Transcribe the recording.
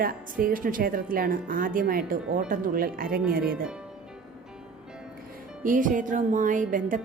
ശ്രീകൃഷ്ണ ക്ഷേത്രത്തിലാണ് ആദ്യമായിട്ട് ഓട്ടംതുള്ളൽ അരങ്ങേറിയത്. ഈ ക്ഷേത്രവുമായി.